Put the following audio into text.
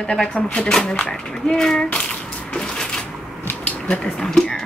Put that back. So I'm gonna put this in this bag over here. Put this down here.